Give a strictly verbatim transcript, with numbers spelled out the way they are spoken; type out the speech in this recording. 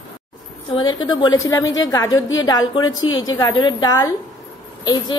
তোমাদেরকে তো বলেছিলামই যে গাজর দিয়ে ডাল করেছি, এই যে গাজরের ডাল, এই যে।